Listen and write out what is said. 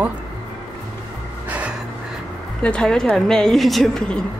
你睇嗰條係咩 YouTube 片？